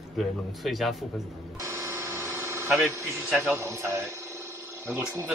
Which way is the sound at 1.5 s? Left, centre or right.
Right.